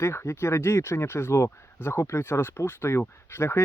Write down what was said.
Тих, які радіють, чинячи зло, захоплюються розпустою, шляхи.